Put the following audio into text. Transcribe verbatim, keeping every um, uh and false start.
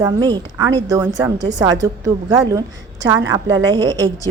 मीठ आणि दोन चमचे साजूक तूप घालून छान आपल्याला हे एकजीव.